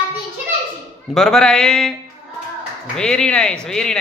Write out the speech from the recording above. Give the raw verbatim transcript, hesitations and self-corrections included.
तीनशे ब्याऐंशी. बरोबर आहे. Very nice, very.